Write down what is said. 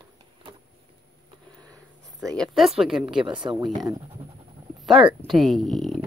See if this one can give us a win. 13.